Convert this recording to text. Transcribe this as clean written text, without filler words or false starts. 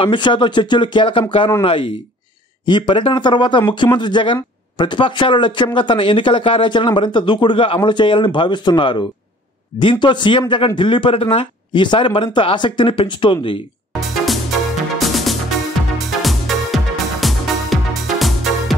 అమిత్ షాతో చర్చలు కీలకం కానున్నాయి. ఈ పర్యటన తర్వాత ముఖ్యమంత్రి జగన్ ప్రతిపక్షాల లక్ష్యంగా తన ఎన్నికల కార్యాచరణ మరింత దూకుడుగా అమలు చేయాలని భావిస్తున్నారు. దీంతో సీఎం జగన్ ఢిల్లీ పర్యటన ఈసారి మరింత ఆసక్తిని పెంచుతోంది.